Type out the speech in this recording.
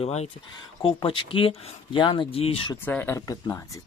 Ковпачки, я надіюсь, що це R15.